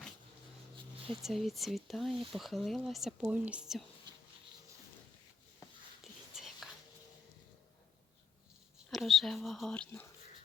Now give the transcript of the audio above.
Ця відцвітає, похилилася повністю. Дивіться, яка рожева гарна.